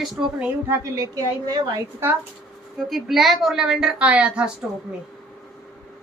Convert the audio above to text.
Stock नहीं उठा के लेके आई मैं व्हाइट का, क्योंकि ब्लैक और लेवेंडर आया था स्टॉक में।